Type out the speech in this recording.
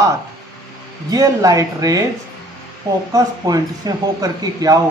बाद ये light rays focus point से होकर के क्या।